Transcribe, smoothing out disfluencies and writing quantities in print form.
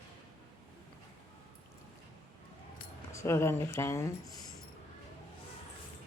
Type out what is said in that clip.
చూడండి ఫ్రెండ్స్.